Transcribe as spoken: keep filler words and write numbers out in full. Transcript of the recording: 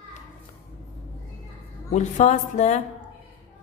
والفاصلة.